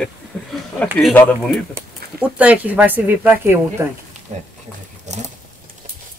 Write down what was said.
Olha que risada bonita. O tanque vai servir para quê, o tanque? É, deixa eu ver aqui também.